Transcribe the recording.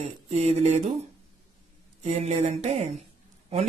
ఏది లేదు, ఏం లేదంటే ఓన్లీ.